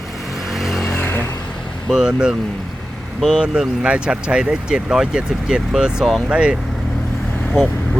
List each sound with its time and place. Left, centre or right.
0.5 s vehicle: centre
0.9 s vehicle: left
1.9 s speech: centre